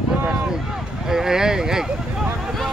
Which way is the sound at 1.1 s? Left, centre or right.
Centre.